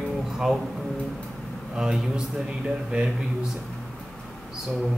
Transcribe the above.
How to use the reader, where to use it. So